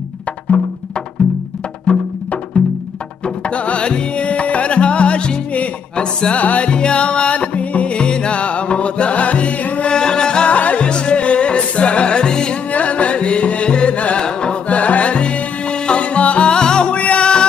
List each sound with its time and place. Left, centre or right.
3.4 s music: left
6.7 s music: left
9.8 s music: left
10.5 s music: left
12.7 s music: left
16.9 s music: left